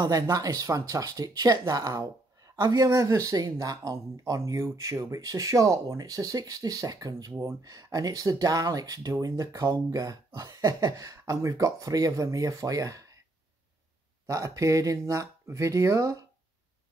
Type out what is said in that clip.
Now then, that is fantastic. Check that out. Have you ever seen that on YouTube? It's a short one. It's a 60 seconds one, and it's the Daleks doing the conga. And we've got three of them here for you that appeared in that video.